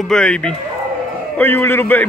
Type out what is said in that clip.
Baby. Are you a little baby?